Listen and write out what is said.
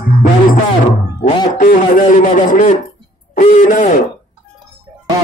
Garis start, waktu hanya 15 menit. Final.